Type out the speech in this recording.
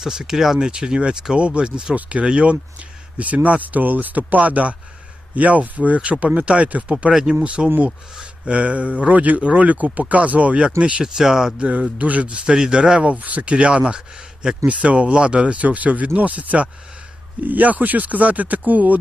Сокиряни, Чернівецька область, Дністровський район, 18 листопада. Я, якщо пам'ятаєте, в попередньому своєму ролику показував, як нищаться дуже старі дерева в Сокирянах, як місцева влада до цього всього відноситься. Я хочу сказати таку